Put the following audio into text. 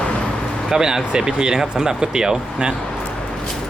ก็เป็นอันเสร็จพิธีนะครับสำหรับก๋วยเตี๋ยวนะ